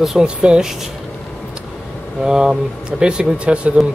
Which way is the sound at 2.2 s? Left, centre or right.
Centre.